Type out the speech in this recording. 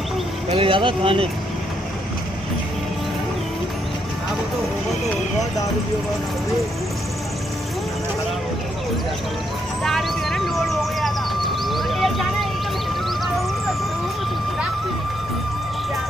चले जाता थाने। हाँ वो तो होगा दारू पियोगा ना। दारू पियो ना लोड हो गया था। एक जाना एकदम।